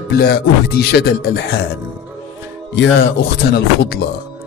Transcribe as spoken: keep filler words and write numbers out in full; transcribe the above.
لا أهدي شدى الألحان. يا أختنا الفضلى.